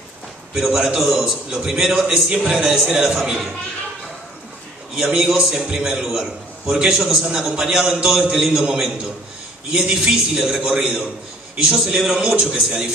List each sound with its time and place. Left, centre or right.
0.7 s a man's voice: centre
2.2 s a man's voice: centre
2.5 s a man's voice: centre
5.0 s a man's voice: centre